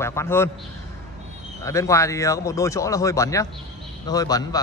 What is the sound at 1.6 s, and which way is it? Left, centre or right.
Speech, centre.